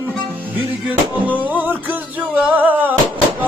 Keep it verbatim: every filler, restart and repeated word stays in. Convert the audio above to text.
Bir gün olur kızcığa.